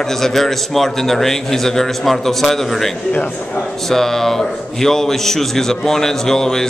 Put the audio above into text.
Is a very smart in the ring. He's a very smart outside of the ring. Yeah. So he always chooses his opponents. He always.